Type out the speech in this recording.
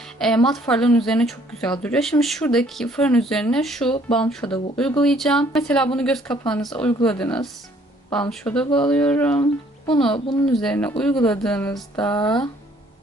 Mat farların üzerine çok güzel duruyor. Şimdi şuradaki farın üzerine şu Balm Shadow'u uygulayacağım. Mesela bunu göz kapağınıza uyguladınız. Balm Shadow'u alıyorum. Bunu bunun üzerine uyguladığınızda.